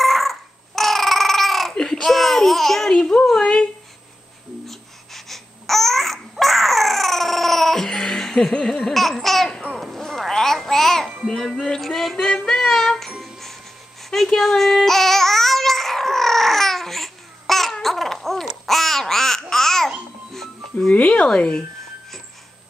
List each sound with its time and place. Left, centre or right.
0.0 s babbling: centre
4.6 s babbling: centre
9.8 s music: centre
12.4 s child singing: centre
13.1 s music: centre
14.1 s a sound: centre
17.8 s babbling: centre
20.9 s telephone: left